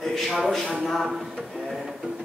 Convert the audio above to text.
3 שנה.